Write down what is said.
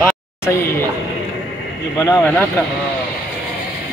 सही है जो बना हुआ है ना आपका।